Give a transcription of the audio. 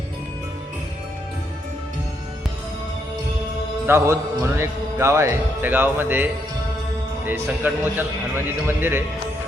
दाहोद म्हणून एक गाव आहे, त्या गावामध्ये ते संकटमोचन हनुमानजीचं मंदिर आहे.